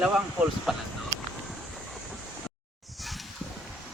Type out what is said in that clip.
Dalawang falls pala to.